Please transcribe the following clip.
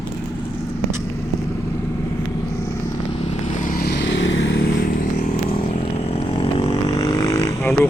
ลองดู